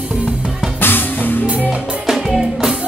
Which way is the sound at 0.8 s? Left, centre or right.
Left.